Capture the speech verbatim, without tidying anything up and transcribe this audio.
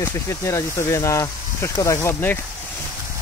Jeszcze świetnie radzi sobie na przeszkodach wodnych.